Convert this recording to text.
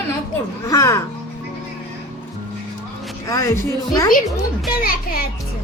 হ্যাঁ, আর এসি রুমে মুখটা দেখা যাচ্ছে।